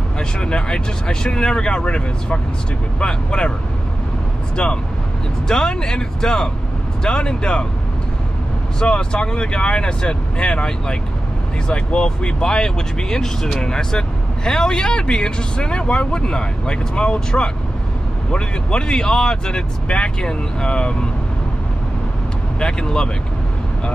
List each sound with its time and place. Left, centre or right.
0.2 s speech: left
5.5 s speech: centre
8.7 s speech: left
18.3 s speech: left
22.6 s speech: centre